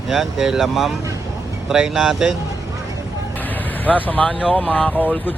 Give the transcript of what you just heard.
Yan, kay La Ma'am. Try natin. Tara, samahan nyo ako mga ka-all good.